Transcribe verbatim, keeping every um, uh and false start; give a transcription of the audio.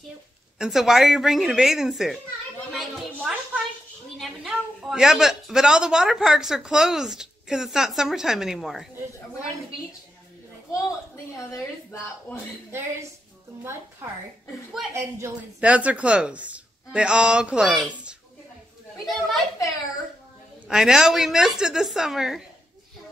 And so why are you bringing a bathing suit? It might be water park. We never know. Or Yeah, but, but all the water parks are closed because it's not summertime anymore. Are we going to the beach? Well, yeah, there's that one. There's the mud park. What? And Jolie's. Those are closed. They all closed. We never went there. I know, we missed it this summer.